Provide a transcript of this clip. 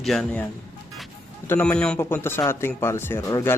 Dyan, yan. Ito naman yung papunta sa ating pulser or galing.